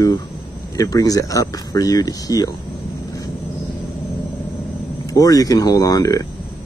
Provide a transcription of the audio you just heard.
It brings it up for you to heal. Or you can hold on to it.